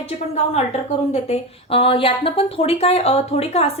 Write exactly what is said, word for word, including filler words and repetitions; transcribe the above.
पण गाऊन अल्टर करून देते. अं, यातनं पण थोडी काय अं, थोडी का असे.